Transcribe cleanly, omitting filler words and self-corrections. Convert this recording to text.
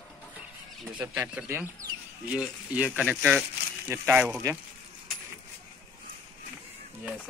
ये सब टाइट कर दिया। ये कनेक्टर ये टाई हो गया, ये ऐसे।